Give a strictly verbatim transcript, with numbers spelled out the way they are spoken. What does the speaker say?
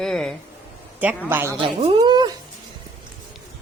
อ จักใบละวู้